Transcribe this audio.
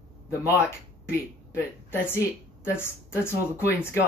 The mic bit, but that's it. That's all the Queen's got.